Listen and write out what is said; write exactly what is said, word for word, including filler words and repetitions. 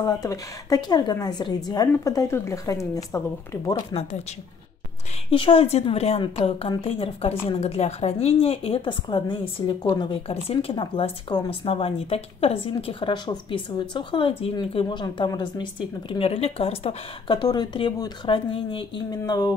Салатовый. Такие органайзеры идеально подойдут для хранения столовых приборов на даче. Еще один вариант контейнеров корзинок для хранения – это складные силиконовые корзинки на пластиковом основании. Такие корзинки хорошо вписываются в холодильник, и можно там разместить, например, лекарства, которые требуют хранения именно.